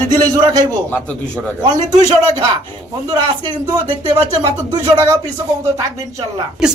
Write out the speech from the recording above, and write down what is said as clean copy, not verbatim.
দিলে জোড়া খাইবো। মাত্র 200 টাকা। অনলি 200 টাকা। বন্ধুরা, আজকে কিন্তু দেখতে পাচ্ছেন মাত্র 200 টাকা পিস কবুতর থাকবে ইনশাল্লাহ।